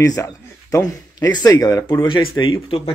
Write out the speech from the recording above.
Então, é isso aí, galera. Por hoje é isso aí. O Pitoco vai